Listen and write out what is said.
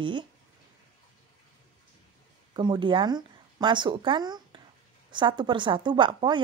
Kemudian masukkan satu persatu bakpao.